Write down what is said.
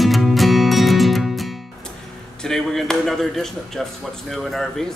Today we're going to do another edition of Jeff's What's New in RVs.